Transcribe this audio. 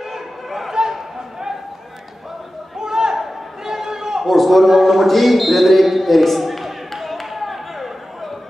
Målskårer var nummer 10, Fredrik Eriksen.